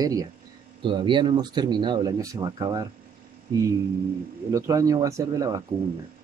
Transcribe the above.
Todavía no hemos terminado, el año se va a acabar y el otro año va a ser de la vacuna.